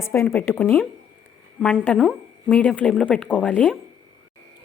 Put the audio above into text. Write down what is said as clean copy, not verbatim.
పైన పెట్టుకుని మంటను మీడియం ఫ్లేమ్లో పెట్టుకోవాలి.